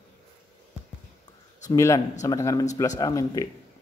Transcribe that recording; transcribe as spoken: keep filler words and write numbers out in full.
sembilan sama dengan min sebelas A min B.